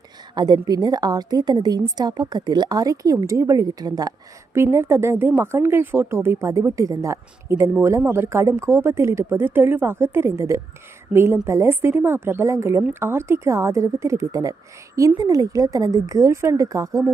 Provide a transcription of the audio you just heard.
அதன் பின்னர் ஆர்த்தி தனது இன்ஸ்டா பக்கத்தில் அறிக்கை ஒன்றை வெளியிட்டிருந்தார். பின்னர் தனது மகன்கள் போட்டோவை பதிவிட்டிருந்தார். இதன் மூலம் அவர் கடும் கோபத்தில் இருப்பது தெளிவாக தெரிந்தது. மேலும் பல சினிமா பிரபலங்களும் ஆர்த்திக்கு ஆதரவு தெரிவித்தனர். இந்த நிலையில் தனது கேர்ள் ஃப்ரெண்டுக்காக.